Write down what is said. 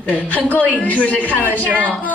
对，很过瘾，是不是？看的时候。